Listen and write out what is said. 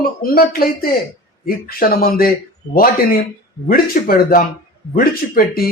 ఉన్నట్లయితే ఈ క్షణమందే వాటిని విడిచిపెడదాం. విడిచిపెట్టి.